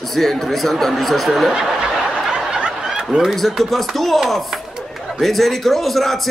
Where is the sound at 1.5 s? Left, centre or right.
Centre.